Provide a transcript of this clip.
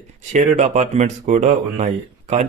Shared apartments కూడా ఉన్నాయి.